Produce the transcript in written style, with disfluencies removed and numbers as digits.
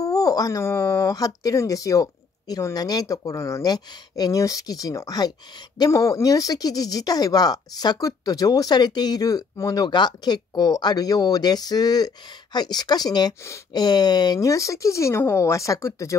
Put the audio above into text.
を、貼ってるんですよ。いろんなね、ところのね、ニュース記事の。はい。でも、ニュース記事自体はサクッと上されているものが結構あるようです。はい。しかしね、ニュース記事の方はサクッと上